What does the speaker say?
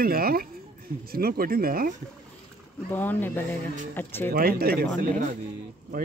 చిన్న కొట్టిందా? బాగున్నాయి భలేగా. బాగున్నాయి.